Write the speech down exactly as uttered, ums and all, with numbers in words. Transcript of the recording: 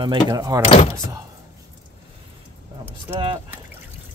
I'm making it harder on myself. That was that.